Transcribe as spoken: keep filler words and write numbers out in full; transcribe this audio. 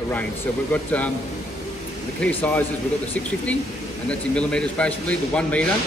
Range. So we've got um, the key sizes, we've got the six fifty, and that's in millimeters basically, the one meter.